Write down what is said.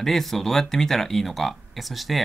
レースをどうやって見たらいいのか、そして。